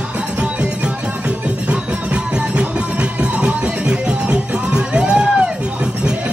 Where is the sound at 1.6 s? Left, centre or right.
Right.